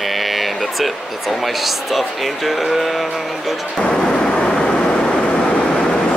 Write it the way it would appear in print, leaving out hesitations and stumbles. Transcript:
And that's it. That's all my stuff. Angel. Go.